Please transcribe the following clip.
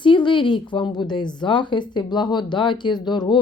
Цілий рік вам буде і захист, і благодать, і здоров'я.